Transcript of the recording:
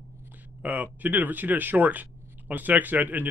She did a short on sex ed in the